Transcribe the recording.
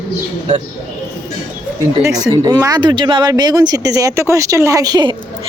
দেখছো মাধুর্য বাবার বেগুন ছিটতে যে এত কষ্ট লাগে।